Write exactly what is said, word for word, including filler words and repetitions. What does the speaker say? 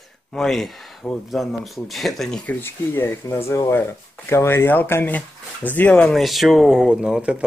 Мои, вот в данном случае это не крючки, я их называю ковырялками. Сделаны из чего угодно. Вот это.